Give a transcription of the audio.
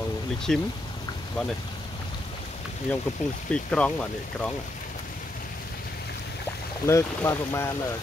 លីឈីមបាទនេះខ្ញុំកំពុងស្ពីក្រង់បាទនេះក្រង់លើកបានប្រមាណ។